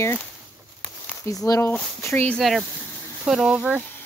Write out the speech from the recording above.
These little trees that are put over.